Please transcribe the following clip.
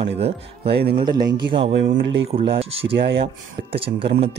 അതായത് നിങ്ങളുടെ ലൈംഗിക അവയവങ്ങളിലേക്കുള്ള ശരിയായ രക്തചംക്രമണത്തിന്.